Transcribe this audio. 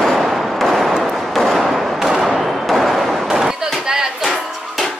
都给大家做事情。